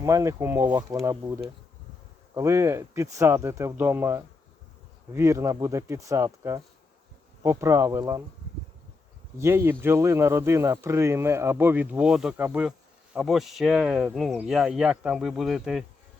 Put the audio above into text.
Нормальних умовах вона буде. Коли підсадите вдома, вірна буде підсадка по правилам. Її бджолина родина прийме або відводок, або ще, ну, як там ви будете.